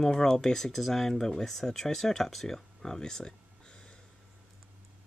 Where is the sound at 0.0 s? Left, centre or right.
Centre.